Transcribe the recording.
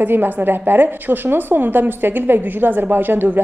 Akademiyasının rəhbəri çıxışının sonunda müstəqil və güclü Azərbaycan dövlətinin.